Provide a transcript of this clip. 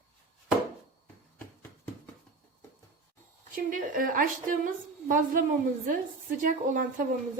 Şimdi açtığımız bazlamamızı sıcak olan tavamıza